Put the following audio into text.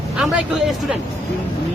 আমরা একটু স্টুডেন্ট।